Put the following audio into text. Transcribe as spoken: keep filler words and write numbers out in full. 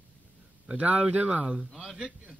No já už nemám. No a řekni.